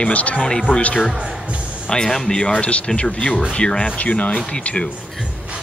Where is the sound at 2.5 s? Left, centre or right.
Left.